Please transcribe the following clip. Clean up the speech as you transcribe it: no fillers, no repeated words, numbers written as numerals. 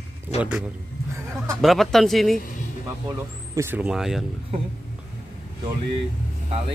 Waduh. Berapa ton sih ini? 50. Wih, lumayan. Doli sekali.